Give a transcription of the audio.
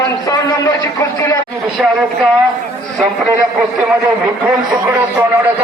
55 नंबरची कुस्तीला विशाल का? संपलेल्या कुस्तीमध्ये विपुल तुकडे सोनवड्याचा.